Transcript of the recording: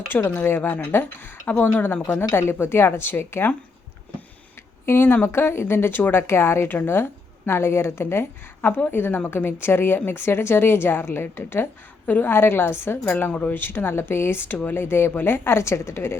കുറച്ചുകൂടെ ഒന്ന് വേവാനുണ്ട്. അപ്പോൾ ഒന്നുകൂടെ നമുക്കൊന്ന് തല്ലിപ്പൊത്തി അടച്ച് വെക്കാം. ഇനി നമുക്ക് ഇതിന്റെ ചൂടൊക്കെ ആറിയിട്ടുണ്ട് നാളികേരത്തിന്റെ. അപ്പോൾ ഇത് നമുക്ക് മിക്സിയുടെ ചെറിയ ജാറിലിട്ടിട്ട് ഒരു അര ഗ്ലാസ് വെള്ളം കൂടെ ഒഴിച്ചിട്ട് നല്ല പേസ്റ്റ് പോലെ ഇതേപോലെ അരച്ചെടുത്തിട്ട് വരിക.